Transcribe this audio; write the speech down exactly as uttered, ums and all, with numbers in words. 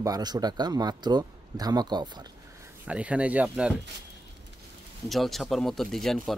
বারোশো টাকা মাত্র, ধামাকা অফার। আর এখানে যে আপনার জলছাপার মতো ডিজাইন করা।